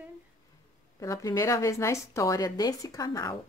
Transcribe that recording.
Pela primeira vez na história desse canal,